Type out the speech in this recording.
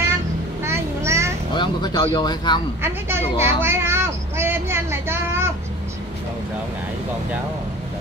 Anh la gì mà la. Hỏi ông có cho vô hay không? Anh có cho vô nhà quay không? Quay em với anh là cho không? Không sợ ngại với con cháu.